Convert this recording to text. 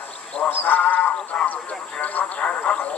ก่อนตามตามไปแก่ท่านชายท่านโห